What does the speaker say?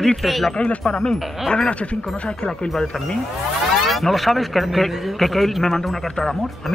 Dices, la Kale es para mí. A ver, H5, ¿no sabes que la Kale va detrás mí? ¿No lo sabes? Que Kale me mandó una carta de amor a mí.